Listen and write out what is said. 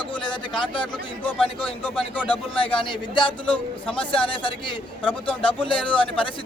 లేదంటే కాంట్రాక్టులకు ఇంకో పనికో ఇంకో పనికో డబ్బులు ఉన్నాయి, కానీ విద్యార్థులు సమస్య అనేసరికి ప్రభుత్వం డబ్బులు లేదు అనే పరిస్థితి.